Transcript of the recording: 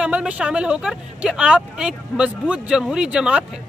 अमल में शामिल होकर कि आप एक मजबूत जमहूरी जमात हैं।